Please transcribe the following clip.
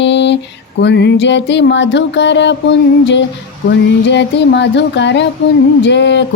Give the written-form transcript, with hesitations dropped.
కుంజతి మధుకర పుంజే కుంజతి మధుకర పుంజే.